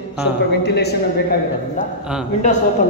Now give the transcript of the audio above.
ಸ್ವಲ್ಪ ventilation ಬೇಕಾಗಿರೋದ್ರಿಂದ Windows open.